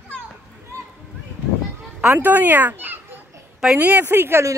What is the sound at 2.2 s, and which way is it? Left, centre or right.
Speech, right.